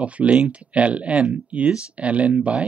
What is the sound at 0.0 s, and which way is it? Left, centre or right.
Speech, right.